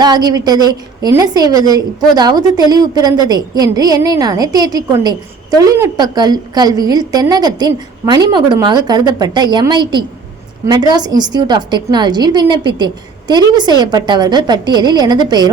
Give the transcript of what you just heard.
ஆகிவிட்டதே, என்ன செய்வது, இப்போதாவது தெளிவு பிறந்ததே என்று என்னை நானே தேற்றிக்கொண்டேன். தொழில்நுட்ப கல்வியில் தென்னகத்தின் மணிமகுடமாக கருதப்பட்ட MIT Madras institute of டெக்னாலஜியில் விண்ணப்பித்தேன். தெரிவு செய்யப்பட்டவர்கள் பட்டியலில் எனது பெயரும்.